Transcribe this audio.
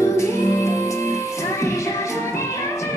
所以求求你。